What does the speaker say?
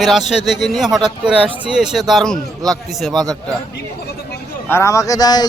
রাজশাহী থেকে নিয়ে হঠাৎ করে আসছি, এসে দারুণ লাগতেছে বাজারটা। আর আমাকে দেয়।